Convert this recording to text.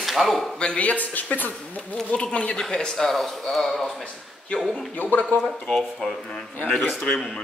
Hallo, wenn wir jetzt Spitze, wo tut man hier die PS rausmessen? Hier oben, die obere Kurve? Draufhalten einfach. Ja, ne, das Drehmoment.